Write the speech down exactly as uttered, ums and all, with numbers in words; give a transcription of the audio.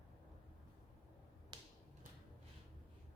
(no speech)